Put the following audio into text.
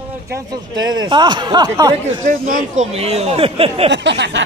Chance a ustedes, porque creo que ustedes no han comido.